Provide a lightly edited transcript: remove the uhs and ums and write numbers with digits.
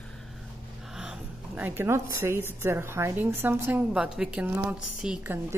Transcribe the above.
I cannot say that they're hiding something, but we cannot see